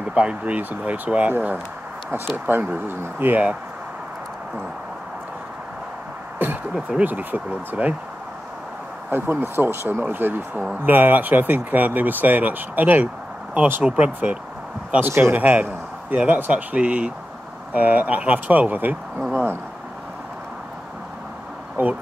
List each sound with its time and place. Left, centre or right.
0.1 s speech: centre
6.3 s a sound: right
6.7 s speech: centre
7.1 s speech: right
9.1 s speech: right
15.0 s a man's voice: right
21.8 s speech: right